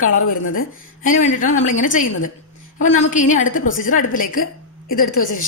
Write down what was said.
Colour വരുന്നത്. അതിന് വേണ്ടിയിട്ടാണ് നമ്മളിങ്ങനെ ചെയ്യുന്നത്. അപ്പം നമുക്ക് ഇനി അടുത്ത പ്രൊസീജിയർ അടുപ്പിലേക്ക് ഇതെടുത്ത് വെച്ച ശേഷം.